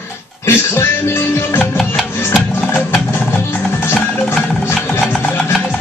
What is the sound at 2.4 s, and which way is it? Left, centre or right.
Music, left.